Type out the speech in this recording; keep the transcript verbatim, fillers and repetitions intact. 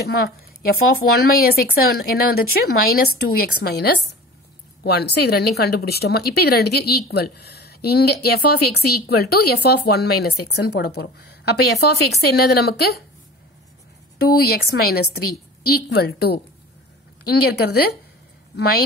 F of one minus x என்ன வந்துச்சு? Minus two x minus one. So இது ரெண்டையும் கண்டுபிடிச்சிட்டோமா? இப்போ இது ரெண்டுத்தையும் ஈக்குவல், இங்க f of x equal to f of one minus எக்ஸ்ன்னு போட போறோம். அப்போ F of X என்னது நமக்கு? Two x minus three equal to இங்க இருக்கிறது.